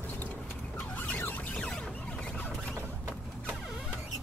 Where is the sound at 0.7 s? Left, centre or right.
Left.